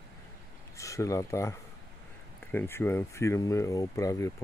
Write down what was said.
3 lata kręciłem filmy o uprawie.